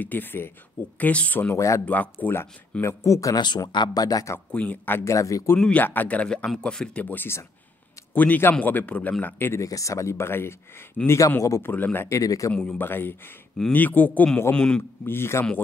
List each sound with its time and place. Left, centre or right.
0.0 s a man's voice: left
1.5 s speech: left
2.2 s a man's voice: left
2.8 s speech: left
3.3 s speech: left
4.5 s a man's voice: centre
5.1 s speech: left
5.7 s a man's voice: left
9.6 s speech: left
11.7 s a man's voice: left
12.2 s speech: left
12.7 s a man's voice: left; by 14.8 s centre
15.0 s speech: left